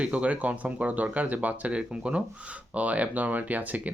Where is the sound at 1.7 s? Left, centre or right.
Right.